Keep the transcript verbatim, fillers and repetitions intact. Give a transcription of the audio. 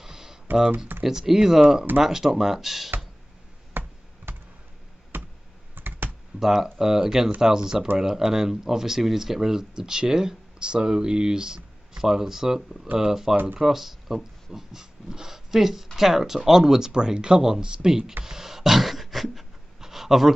Um, it's either match dot match that, uh, again the thousand separator, and then obviously we need to get rid of the cheer, so we use five uh, five across. Oh, fifth character onwards, brain, come on, speak. I've